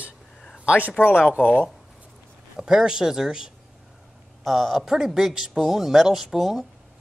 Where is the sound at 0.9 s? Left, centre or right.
Left.